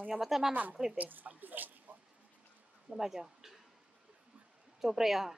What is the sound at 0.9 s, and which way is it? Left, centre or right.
Speech, right.